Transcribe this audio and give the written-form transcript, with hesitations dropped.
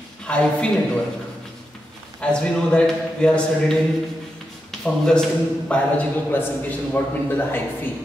Hyphae network. As we know that we are studied in fungus in biological classification, what meant by the hyphae.